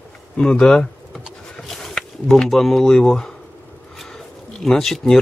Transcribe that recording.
Ну да, бомбануло его. Значит, не.